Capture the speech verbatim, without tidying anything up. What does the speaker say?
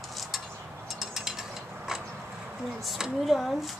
And then screw it on.